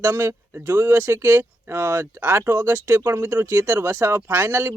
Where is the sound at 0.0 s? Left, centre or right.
Right.